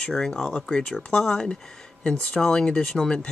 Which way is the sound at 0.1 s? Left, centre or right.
Centre.